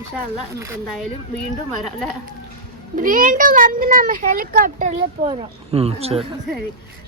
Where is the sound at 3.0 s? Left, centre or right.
Right.